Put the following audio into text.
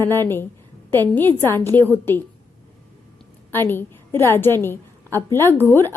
ध्यानाने त्यांनी जाणले होते आणि राजाने आपला घोर.